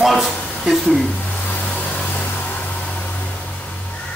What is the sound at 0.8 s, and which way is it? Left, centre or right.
Speech, centre.